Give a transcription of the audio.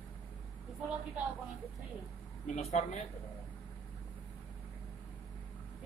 Eso lo ha quitado con el cuchillo. Menos carne, pero.